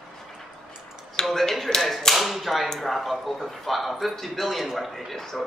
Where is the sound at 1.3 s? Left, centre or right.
Centre.